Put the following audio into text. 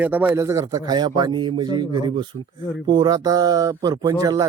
आता बैलाचं करता खाया पाणी म्हणजे घरी बसून. घरी. पोरं आता परपंचाला.